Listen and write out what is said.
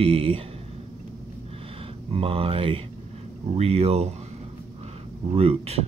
Be my real root.